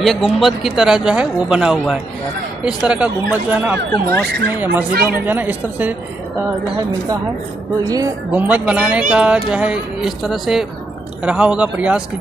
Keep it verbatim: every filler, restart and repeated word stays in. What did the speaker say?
ये गुंबद की तरह जो है वो बना हुआ है। इस तरह का गुंबद जो है ना आपको मॉस्क में या मस्जिदों में जो है ना इस तरह से जो है मिलता है। तो ये गुंबद बनाने का जो है इस तरह से रहा होगा प्रयास।